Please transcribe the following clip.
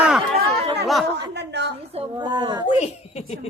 อันนั้นเนาะ สีชมพู อุ้ย